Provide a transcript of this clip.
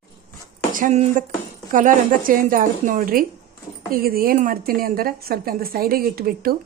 ಚಂದ ಕಲರ್ ಅಂದ ಚೇಂಜ್ ಆಗುತ್ತೆ ನೋಡ್ರಿ. ಈಗ ಇದು ಏನು ಮಾಡ್ತೀನಿ ಅಂದ್ರೆ ಸ್ವಲ್ಪ ಅಂದ ಸೈಡಿಗೆ ಇಟ್ಬಿಟ್ಟು.